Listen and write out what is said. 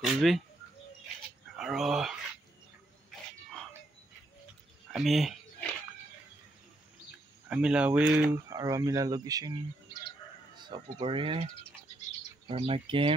Kuribi. Aro ami la view aro ami la location sabo pare. Burma Camp.